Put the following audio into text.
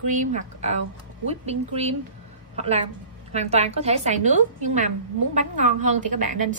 Cream hoặc whipping cream, hoặc là hoàn toàn có thể xài nước, nhưng mà muốn bánh ngon hơn thì các bạn nên.